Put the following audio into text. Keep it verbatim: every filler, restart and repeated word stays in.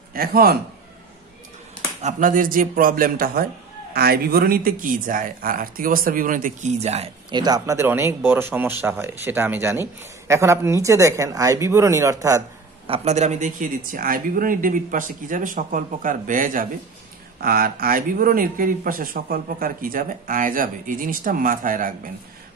এখন আপনাদের যে প্রবলেমটা হয়, আয় বিবরণীতে কি যায় আর আর্থিক অবস্থার বিবরণীতে কি যায়, এটা আপনাদের অনেক বড় সমস্যা হয়, সেটা আমি জানি। এখন আপনি নিচে দেখেন আয় বিবরণীর, অর্থাৎ আপনাদের আমি দেখিয়ে দিচ্ছি, আয় বিবরণীর ডেবিট পাশে কি যাবে, সকল প্রকার ব্যয় যাবে, আর আয় বিবরণীর ক্রেডিট পাশে সকল প্রকার কি যাবে, আয় যাবে। এই জিনিসটা মাথায় রাখবেন।